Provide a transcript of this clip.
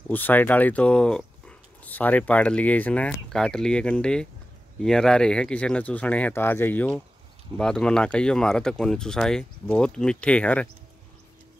उस साइड वाली तो सारे पाड़ लिए इसने, काट लिए गंडे। ये रह रहे हैं, किसी ने चूसने हैं तो आ जाइयो, बाद में ना कहियो म्हारे तो कोनी चुसाए। बहुत मीठे हैं।